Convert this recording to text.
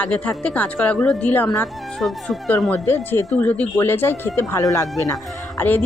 আগে থাকতে কাঁচকলাগুলো দিলাম না শুক্তোর মধ্যে, যেহেতু যদি গলে যায় খেতে ভালো লাগবে না। আর এদিকে।